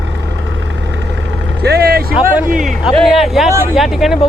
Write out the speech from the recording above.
जय आपण या ठिकाणी बघू.